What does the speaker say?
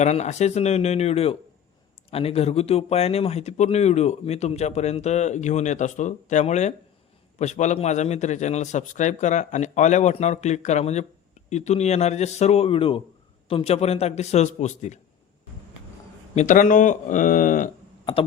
कारण असेच नवीन नवीन व्हिडिओ आणि घरगुती उपायाने माहितीपूर्ण व्हिडिओ मी तुमच्यापर्यंत घेऊन येत असतो. त्यामुळे पशुपालक माझा मित्र चॅनल सबस्क्राईब करा आणि ऑल या बटनावर क्लिक करा, म्हणजे इथून येणारे जे सर्व व्हिडिओ तुमच्यापर्यंत अगदी सहज पोहोचतील. मित्रांनो, आता.